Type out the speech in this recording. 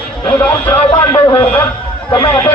พี่น้องชาวบ้านบงหงครับกับแม่เพ